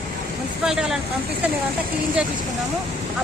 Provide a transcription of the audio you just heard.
Municipality వాళ్ళని పంపిస్తే మేమంతా క్లీన్ చేయించుకున్నాము.